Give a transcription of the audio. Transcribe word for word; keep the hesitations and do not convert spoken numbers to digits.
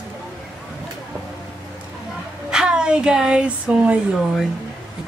Hi guys! So ngayon,